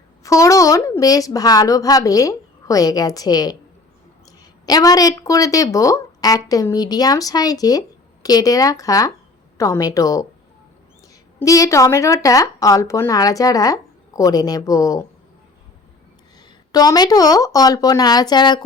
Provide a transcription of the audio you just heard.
ফোড়ন বেশ ভালোভাবে হয়ে গেছে। এবার এড করে দেব একটা মিডিয়াম সাইজের কেটে রাখা টমেটো। দিয়ে টমেটোটা অল্প নাড়াচাড়া করে নেব। টমেটো অল্প নাড়াচাড়া।